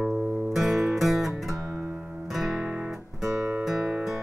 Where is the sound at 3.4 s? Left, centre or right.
Right.